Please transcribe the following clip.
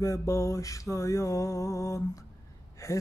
Ve bağışlayan.